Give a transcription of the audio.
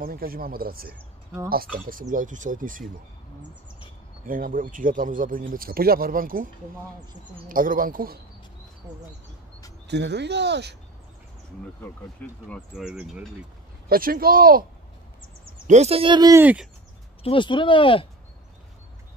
Maminka, že má madraci. No. Astem, tak jsem udělali tu celotní sídlo. Jinak nám bude utíkat tam do západní Německa. Podívej Agrobanku. Agrobanku. Ty nedojídáš. Nechal Kačence na jeden knedlík. Kačenko! Dojez ten knedlík! To bude studené.